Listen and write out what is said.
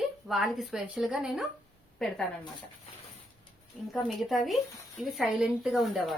వాళ్ళకి స్పెషల్గా నేను పెడతానమాట. ఇంకా మిగతావి ఇవి సైలెంట్గా ఉండేవాళ్ళు.